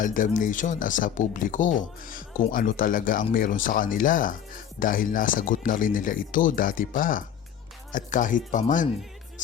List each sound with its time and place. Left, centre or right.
0.0 s speech: left